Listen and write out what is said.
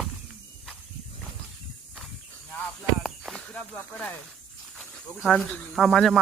हा आपला तिसरा ब्लॉकर आहे. हा माझ्या.